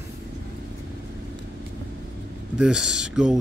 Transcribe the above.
This goes